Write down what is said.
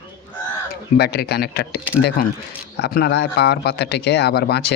Battery কানেক্টারটি দেখুন, আপনারা পাওয়ার পাতাটিকে আবার বাঁচিয়ে।